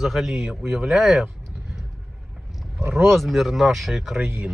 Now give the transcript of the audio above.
Взагалі уявляє розмір нашої країни?